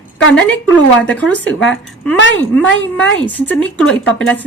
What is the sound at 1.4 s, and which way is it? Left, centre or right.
Speech, left.